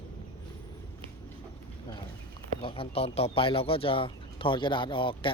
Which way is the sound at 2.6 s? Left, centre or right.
Centre.